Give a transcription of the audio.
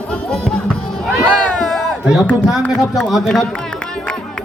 ขยับทุกทางนะครับเจ้าอัดนะครับ